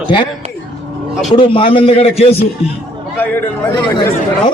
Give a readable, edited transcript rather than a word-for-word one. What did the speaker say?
అప్పుడు మా మీద కూడా కేసు.